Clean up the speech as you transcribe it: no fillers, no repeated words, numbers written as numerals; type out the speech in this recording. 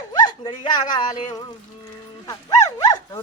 Ngari gagale.